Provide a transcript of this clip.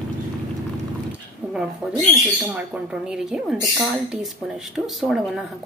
ನೋಡ್ಬೋದು, ನಾವು ಫಿಲ್ಟರ್ ಮಾಡಿಕೊಂಡ್ರು ನೀರಿಗೆ ಒಂದು 1/4 ಟೀ ಸ್ಪೂನಷ್ಟು ಸೋಡಾವನ್ನು.